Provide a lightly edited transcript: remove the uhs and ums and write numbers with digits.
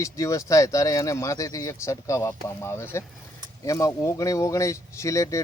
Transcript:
20 દિવસ થાય ત્યારે એને માથેથી એક છંટકાવ આપવામાં આવે છે. એમાં 19 19 સિલેટેડ.